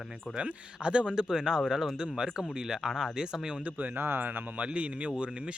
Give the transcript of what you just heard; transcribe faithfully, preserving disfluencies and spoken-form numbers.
கூட அதை வந்து இப்போ என்ன அவரால் வந்து மறுக்க முடியல. ஆனால் அதே சமயம் வந்து இப்போ என்ன நம்ம மல்லி இனிமேல் ஒரு நிமிஷம்.